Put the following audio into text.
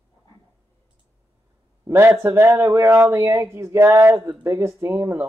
Mets have ended. We are on the Yankees, guys. The biggest team in the